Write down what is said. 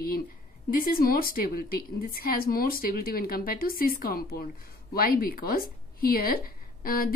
This is more stability. This has more stability when compared to cis compound. Why? Because here